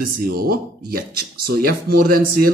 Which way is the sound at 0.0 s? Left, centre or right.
Right.